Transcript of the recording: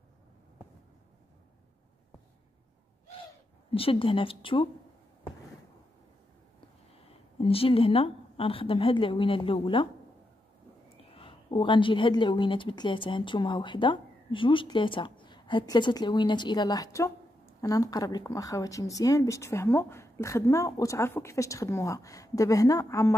نشد هنا في الثوب، نجي لهنا غنخدم هاد العوينة الأولى، وغنجي لهاد العوينات بثلاثة. هانتوما وحده جوج ثلاثة. هاد ثلاثة العوينات الا لاحظتوا، أنا نقرب لكم اخواتي مزيان باش تفهموا الخدمة وتعرفوا كيفاش تخدموها. دابا هنا.